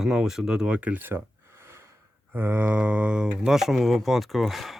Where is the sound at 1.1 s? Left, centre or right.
Right.